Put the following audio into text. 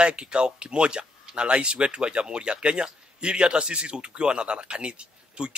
Kikao kimoja na rais wetu wa Jamhuri ya Kenya, ili hata sisi tukiwa na Tharaka Nithi.